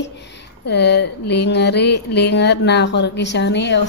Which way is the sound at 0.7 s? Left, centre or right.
Left.